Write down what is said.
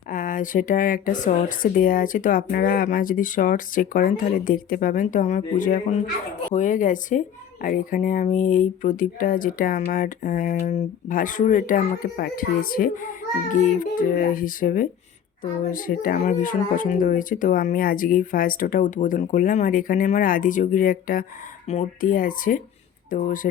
সেটার একটা শর্টস দেওয়া আছে, তো আপনারা আমার যদি শর্টস চেক করেন তাহলে দেখতে পাবেন। তো আমার পুজো এখন হয়ে গেছে। আর এখানে আমি এই প্রদীপটা, যেটা আমার ভাসুর এটা আমাকে পাঠিয়েছে গিফট হিসেবে, তো সেটা আমার ভীষণ পছন্দ হয়েছে। তো আমি আজকেই ফার্স্ট ওটা উদ্বোধন করলাম। আর এখানে আমার আদিযোগীর একটা মূর্তি আছে, তো।